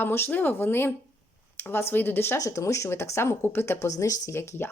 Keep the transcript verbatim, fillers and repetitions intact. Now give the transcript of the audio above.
А можливо, вони у вас вийдуть дешевше, тому що ви так само купите по знижці, як і я.